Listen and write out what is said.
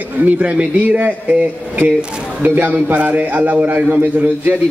Mi preme dire è che dobbiamo imparare a lavorare in una metodologia di